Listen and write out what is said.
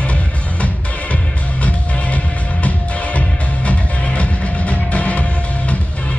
(no speech)